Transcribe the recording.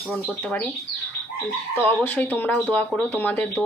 পূরণ করতে পারি। তো অবশ্যই তোমরাও দোয়া করো, তোমাদের দোয়া।